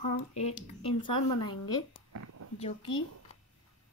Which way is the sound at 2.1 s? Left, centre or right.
Right.